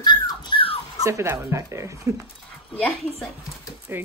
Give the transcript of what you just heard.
Except for that one back there. Yeah, he's like. Very.